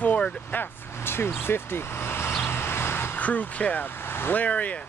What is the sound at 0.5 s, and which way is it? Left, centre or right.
Speech, left.